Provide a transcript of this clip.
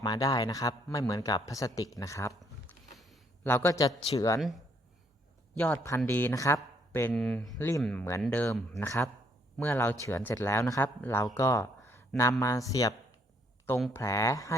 มาได้นะครับ ไม่เหมือนกับพลาสติกนะครับ เราก็จะเฉือน ยอดพันดีนะครับ เป็นลิ่มเหมือนเดิมนะครับ เมื่อเราเฉือนเสร็จแล้วนะครับ เราก็นำมาเสียบ ตรงแผลให้